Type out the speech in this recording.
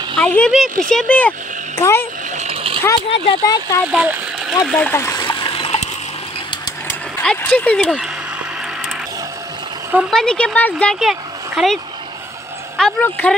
आगे भी पीछे भी कहाँ कहाँ जाता है, कहाँ डालता है। अच्छे से देखो, कंपनी के पास जाके खरीद, आप लोग खरीद।